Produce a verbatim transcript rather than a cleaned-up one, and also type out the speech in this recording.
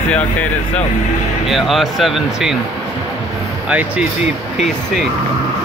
The arcade itself. Yeah, R seventeen. I T G P C.